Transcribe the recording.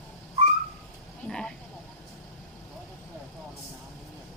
นะ